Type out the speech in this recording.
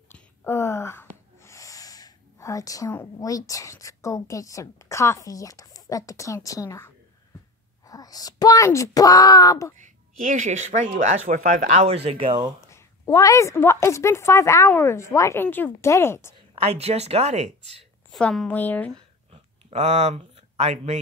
Ugh. I can't wait to go get some coffee at the cantina. SpongeBob! Here's your Sprite you asked for 5 hours ago. It's been 5 hours. Why didn't you get it? I just got it. From where? I made.